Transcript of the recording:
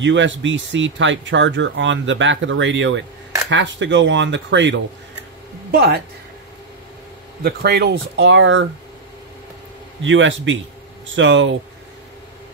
USB-C type charger on the back of the radio. It has to go on the cradle, but the cradles are USB. So